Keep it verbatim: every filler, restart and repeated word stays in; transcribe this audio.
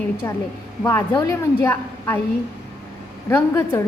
विचारले. वाजवले म्हणजे आई? रंग चढतो.